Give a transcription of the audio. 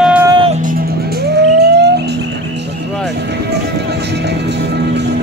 That's right.